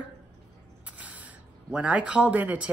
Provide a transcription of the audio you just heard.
When I called in a